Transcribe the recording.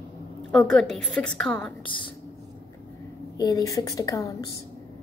Oh good, they fixed comms. Yeah, they fixed the comms.